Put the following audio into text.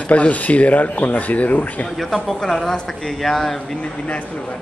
Espacio sideral con la siderurgia. Yo tampoco, la verdad, hasta que ya vine a este lugar.